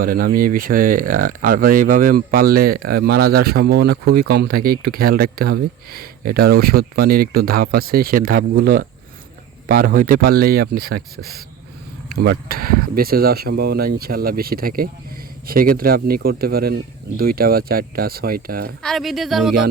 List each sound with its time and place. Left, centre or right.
0.0 s speech: right
18.8 s speech: centre